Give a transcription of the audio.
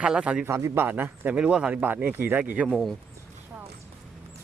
คันละ30 30 บาทนะ แต่ไม่รู้ว่า 30 บาทนี่ขี่ได้กี่ชั่วโมง